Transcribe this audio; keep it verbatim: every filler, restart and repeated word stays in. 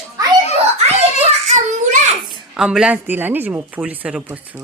Ay bu, ay bu ambulans. Ambulans değil anneciğim, o polis arabası.